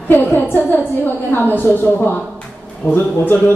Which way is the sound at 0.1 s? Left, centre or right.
Left.